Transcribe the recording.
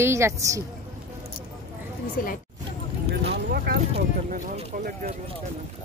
এই যাচ্ছি।